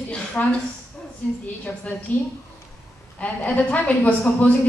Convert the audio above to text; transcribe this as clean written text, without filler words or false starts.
In France since the age of 13. And at the time when he was composing